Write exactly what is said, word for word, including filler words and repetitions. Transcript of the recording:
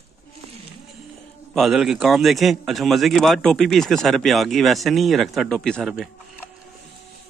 बादल के काम देखें। अच्छा, मजे की बात, टोपी भी इसके सर पे आ गई, वैसे नहीं ये रखता टोपी सर पे।